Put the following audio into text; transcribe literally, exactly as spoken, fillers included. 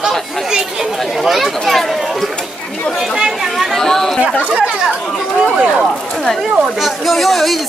いや、違う違う。ようようです。ようよういいです。